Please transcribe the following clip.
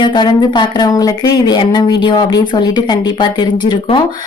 தொடர்ந்து பாக்குறவங்களுக்கு இது என்ன வீடியோ அப்படின்னு சொல்லிட்டு கண்டிப்பா தெரிஞ்சிருக்கும்.